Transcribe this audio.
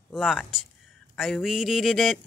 lot. I weed eated it.